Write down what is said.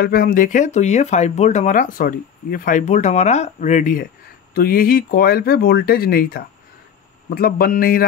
पे हम देखें तो ये 5 वोल्ट हमारा, सॉरी ये 5 वोल्ट हमारा रेडी है। तो यही कॉयल पे वोल्टेज नहीं था, मतलब बन नहीं रहा।